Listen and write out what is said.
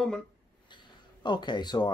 Moment. Okay, so